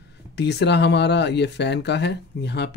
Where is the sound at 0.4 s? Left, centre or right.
Left.